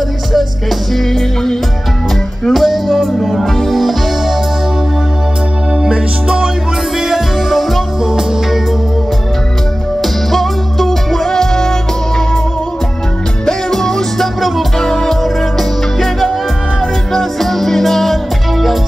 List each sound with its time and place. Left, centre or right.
0.3 s music: centre
0.9 s music: centre
2.5 s music: centre
2.9 s music: centre
3.6 s music: centre
5.9 s music: right
7.0 s music: centre
8.0 s music: centre
10.0 s music: centre
13.5 s music: centre
15.2 s music: centre